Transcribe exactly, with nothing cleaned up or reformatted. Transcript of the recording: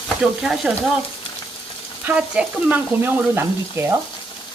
이렇게 하셔서 파 쬐끔만 고명으로 남길게요.